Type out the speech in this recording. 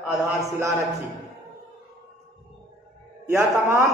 आधारशिला रखी। यह तमाम।